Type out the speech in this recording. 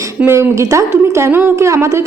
গীতা, তুমি কেন ওকে আমাদের